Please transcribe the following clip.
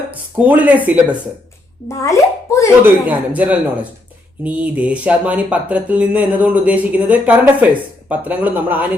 സ്കൂളിലെ syllabus. 4 പൊതുവിജ്ഞാനം, general knowledge. ഇനി ഈ ദേശാഭിമാനി പത്രത്തിൽ നിന്ന് എന്നതുകൊണ്ട് ഉദ്ദേശിക്കുന്നത് കറണ്ട് അഫയേഴ്സ് പത്രങ്ങളും നമ്മൾ.